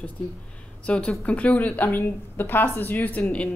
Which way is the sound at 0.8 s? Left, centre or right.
Centre.